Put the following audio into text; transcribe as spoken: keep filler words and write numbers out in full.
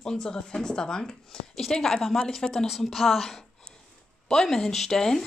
Unsere Fensterbank. Ich denke einfach mal, ich werde da noch so ein paar Bäume hinstellen.